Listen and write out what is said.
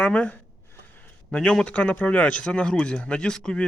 На ньому така направляюча, це на грузі. На дискові.